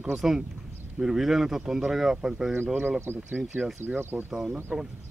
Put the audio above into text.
కోసం మీరు వీలైనంత తొందరగా 10-15 రోజులలో కొంత చేంజ్ చేయాల్సిందిగా కోరుతా ఉన్నా.